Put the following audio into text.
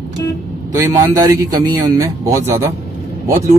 तो ईमानदारी की कमी है उनमें बहुत ज़्यादा, बहुत लूट।